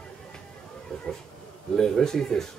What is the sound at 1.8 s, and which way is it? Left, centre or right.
Speech, centre.